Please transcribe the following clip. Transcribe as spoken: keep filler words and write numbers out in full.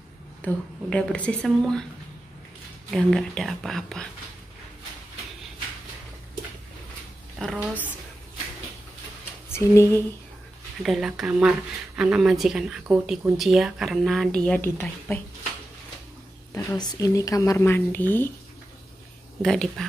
Tuh, udah bersih semua. Udah nggak ada apa-apa. Terus sini adalah kamar anak majikan aku, dikunci ya karena dia di Taipei. Terus ini kamar mandi nggak dipakai.